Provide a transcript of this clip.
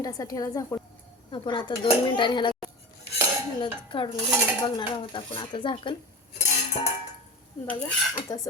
मिनिटासाठी ह्याला झाकून आपण आता 2 मिनिटांनी ह्याला काढून घेणार, बघणार आहोत आपण आता झाकण. बघा आता असं.